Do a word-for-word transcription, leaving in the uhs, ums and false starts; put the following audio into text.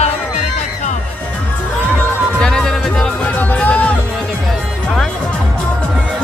जने जने बेचारा मोबाइल जने जने।